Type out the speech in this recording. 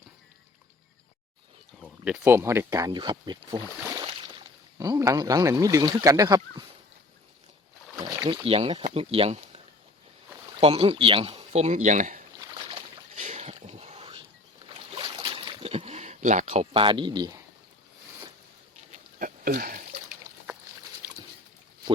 โอ้เบ็ดโฟมเขาได้การอยู่ครับเบ็ดโฟม หลังนั้นมีดึงคือกันนะครับ เอียงนะครับเอียง ฟอมเอียงโฟมเอียงนะ หลากเขาปลาดีดี